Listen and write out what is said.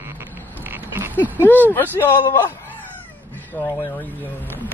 Bro, she all about strawberry.